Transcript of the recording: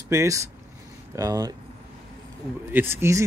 Space, it's easy.